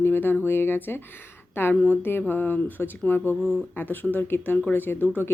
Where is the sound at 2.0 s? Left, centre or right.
Left.